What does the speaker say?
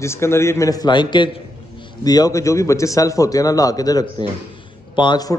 जिसके अंदर ये मैंने फ्लाइंग केज दिया हो कि जो भी बच्चे सेल्फ होते हैं ना ला के इधर रखते हैं। 5 फुट।